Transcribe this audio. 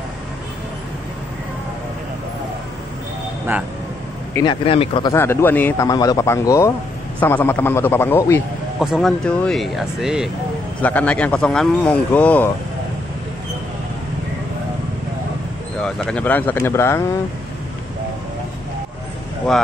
Nah, ini akhirnya Mikrotransnya ada dua nih, Taman Waduk Papanggo, sama-sama Taman Waduk Papanggo. Wih, kosongan cuy, asik. Silakan naik yang kosongan, monggo. Yo, silakan nyebrang, silakan nyebrang. Wah.